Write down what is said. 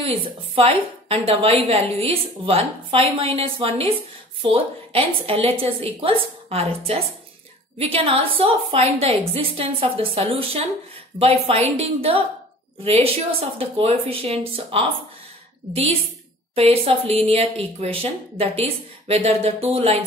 Is 5 and the y value is 1. 5 minus 1 is 4. Hence LHS equals RHS. We can also find the existence of the solution by finding the ratios of the coefficients of these pairs of linear equation, that is whether the two lines